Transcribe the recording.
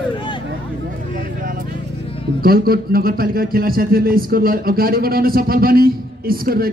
गलकोट नगरपालिका खेलाडी साथीहरूले स्कोरलाई अगाडि बढाउन सफल बने। स्कोर।